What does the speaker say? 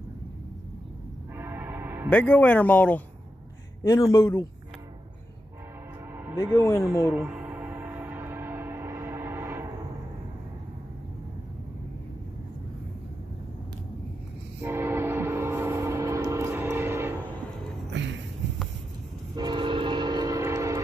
Big O intermodal. Intermodal. Big O intermodal.